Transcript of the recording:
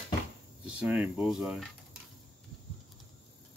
It's the same, bullseye.